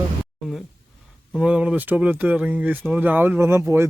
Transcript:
നമ്മൾ നമ്മുടെ ബസ് സ്റ്റോപ്പിലെത്തി ഇറങ്ങി ഗൈസ്. നമ്മൾ രാവിലെ ഇവിടെ നിന്നാണ് പോയത്.